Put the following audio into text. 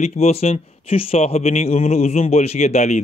Bo'lsin, tush sohibining umri uzun bo'lishiga dalil.